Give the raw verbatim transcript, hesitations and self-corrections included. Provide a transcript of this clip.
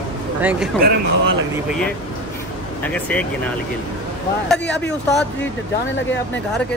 Thank you. गर्म हवा लगदी पई है, अगर सेक गिनाल के। जी अभी उस्ताद जी जाने लगे अपने घर के।